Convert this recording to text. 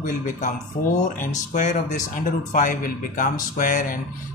Will become 4, and square of this under root 5 will become square and